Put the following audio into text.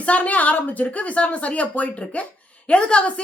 விசாரணையே ஆரம்பிச்சிருக்கு, விசாரணை சரியா போயிட்டு இருக்கு. எதுக்காக?